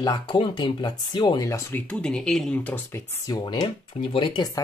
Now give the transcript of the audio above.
La contemplazione, la solitudine e l'introspezione, quindi vorrete stare